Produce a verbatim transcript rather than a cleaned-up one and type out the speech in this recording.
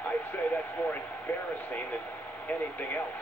I'd say that's more embarrassing than anything else.